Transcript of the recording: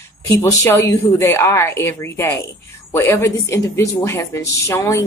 People show you who they are every day. Whatever this individual has been showing